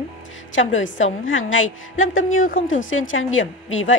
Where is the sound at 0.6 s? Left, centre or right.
Left.